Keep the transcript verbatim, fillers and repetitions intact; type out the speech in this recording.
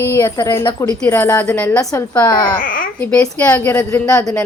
ಆ ಥರ ಎಲ್ಲ ಕುಡಿತೀರಲ್ಲ, ಅದನ್ನೆಲ್ಲ ಸ್ವಲ್ಪ ಈ ಬೇಸಿಗೆ ಆಗಿರೋದ್ರಿಂದ ಅದನ್ನೆಲ್ಲ.